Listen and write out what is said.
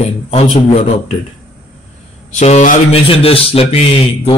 Can also be adopted. So having mentioned this, let me go